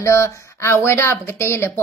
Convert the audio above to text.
လၢ အဝဲဒၣ်ပကတဲယဲလဲၣ် ပိာ်